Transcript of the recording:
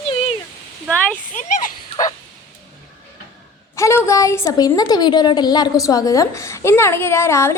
Guys. Hello guys, അപ്പോൾ ഇന്നത്തെ വീഡിയോയിലോട്ട് എല്ലാവർക്കും സ്വാഗതം. ഇന്നാണെങ്കിൽ ഞാൻ രാവിലെ